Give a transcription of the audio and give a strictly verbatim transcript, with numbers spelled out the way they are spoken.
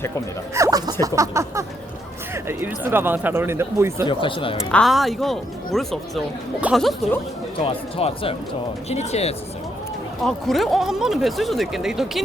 제 겁니다. 제 겁니다. 일수 가방 잘 어울리는데 뭐 있어요? 기억하시나요? 이거? 아, 이거 모를 수 없죠. 어, 가셨어요? 저 왔, 저 왔어요. 저 키니치에 했었어요. 아, 그래요? 어, 한 번은 뵀을 수도 있겠네. 저.